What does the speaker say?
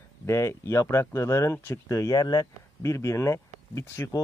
Ve yaprakların çıktığı yerler birbirine bitişik.